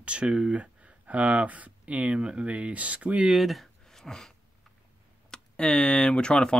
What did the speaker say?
2 half mv squared. And we're trying to find